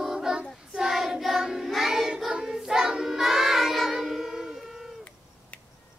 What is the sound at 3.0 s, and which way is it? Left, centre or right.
Music, centre.